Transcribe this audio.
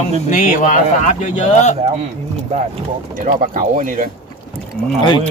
นี่วาซาบเยอะ แล้วได้ เดี๋ยวรอปลาเก๋าอันนี้เลย เฮ้ย